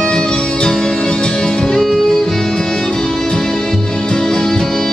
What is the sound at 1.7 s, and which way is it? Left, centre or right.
Music, centre.